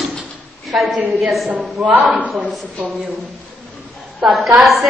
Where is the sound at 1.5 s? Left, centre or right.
Right.